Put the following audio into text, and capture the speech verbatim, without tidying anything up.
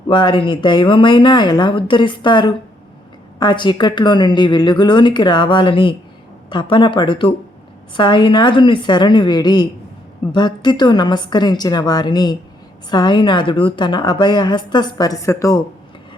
వారిని దైవమైనా ఎలా ఉద్ధరిస్తారు? ఆ చీకట్లో నుండి వెలుగులోనికి రావాలని తపన పడుతూ సాయినాథుని శరణు వేడి భక్తితో నమస్కరించిన వారిని సాయినాథుడు తన అభయహస్త స్పర్శతో.